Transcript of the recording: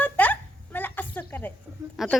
होतं, मला असं करायचं. आता.